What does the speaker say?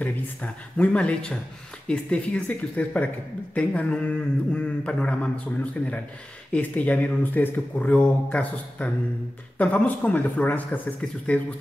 Entrevista muy mal hecha. Fíjense que ustedes, para que tengan un panorama más o menos general, ya vieron ustedes que ocurrió casos tan famosos como el de Florence Cassez, que si ustedes gustan